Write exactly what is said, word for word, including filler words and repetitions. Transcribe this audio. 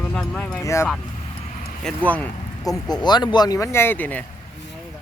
มันไม่ไม่ เนี่ยครับ สั่น เฮ็ดบ่วงกลมๆโอ้ยบ่วงนี่มันใหญ่ติเนี่ย ไงล่ะ